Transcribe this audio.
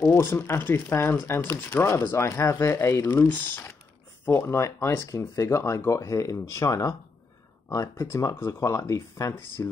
Awesome Ashley fans and subscribers, I have here a loose Fortnite Ice King figure I got here in China. I picked him up because I quite like the fantasy